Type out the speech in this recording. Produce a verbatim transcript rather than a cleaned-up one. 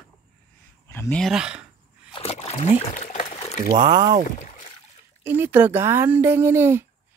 Warna merah. Ini. Wow. Ini truk gandeng ini.